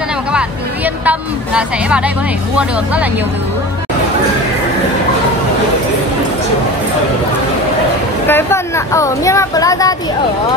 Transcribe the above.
Cho nên mà các bạn cứ yên tâm là sẽ vào đây có thể mua được rất là nhiều thứ. Cái phần ở Myanmar Plaza thì ở.